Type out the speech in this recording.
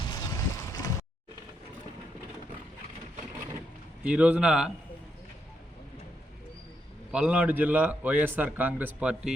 ఈ రోజున పల్నాడు జిల్లా వైఎస్ఆర్ కాంగ్రెస్ పార్టీ.